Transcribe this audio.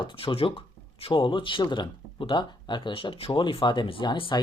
Çocuk, çoğulu children. Bu da arkadaşlar çoğul ifademiz. Yani sayı.